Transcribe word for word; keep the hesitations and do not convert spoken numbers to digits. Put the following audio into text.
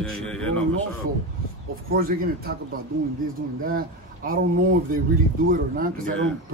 Yeah, yeah, yeah, no, for You know? Sure. So, of course, they're gonna talk about doing this, doing that. I don't know if they really do it or not because I Yeah. don't.